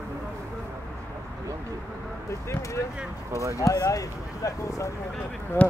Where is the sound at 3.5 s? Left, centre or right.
Left.